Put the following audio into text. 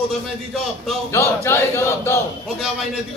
গৌতম মাইতি জবাব দাও। জবাব চাই, জবাব দাও। বকেয়া মাইনে।